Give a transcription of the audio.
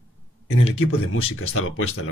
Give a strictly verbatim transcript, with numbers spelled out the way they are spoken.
En el equipo de música estaba puesta la.